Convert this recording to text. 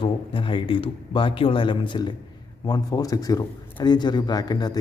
Raw ഞാൻ hide ചെയ്തു. ബാക്കിയുള്ള എലമെൻറ്റ്സ് ഇല്ലേ 1460, അത് ഞാൻ ചെറിയ ബ്രാക്കറ്റിന്റെ അകത്ത്.